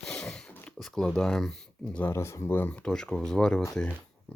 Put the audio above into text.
Складаємо. Зараз будемо точку зварювати.